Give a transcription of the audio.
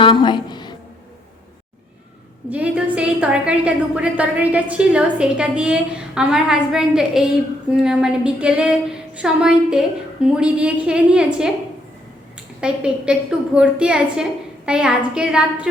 হয়। যেহেতু সেই তরকারিটা দুপুরের তরকারিটা ছিল, সেইটা দিয়ে আমার হাজব্যান্ড এই মানে বিকেলের সময়তে মুড়ি দিয়ে খেয়ে নিয়েছে, তাই পেটটা একটু ভর্তি আছে। তাই আজকের রাত্রে।